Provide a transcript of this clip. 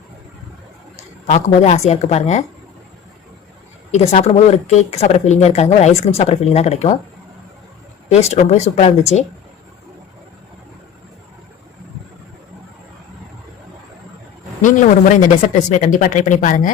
பார்க்கும்போதே ஆசையாக இருக்குது பாருங்கள். இதை சாப்பிடும்போது ஒரு கேக் சாப்பிட்ற ஃபீலிங்காக இருக்காங்க, ஒரு ஐஸ்கிரீம் சாப்பிட்ற ஃபீலிங் தான் கிடைக்கும். டேஸ்ட் ரொம்பவே சூப்பராக இருந்துச்சு. நீங்களும் ஒரு முறை இந்த டெசர்ட் ரெசிபியை கண்டிப்பாக ட்ரை பண்ணி பாருங்கள்.